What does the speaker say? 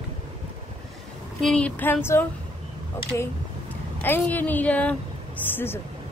You need a pencil, okay, and you need a scissor.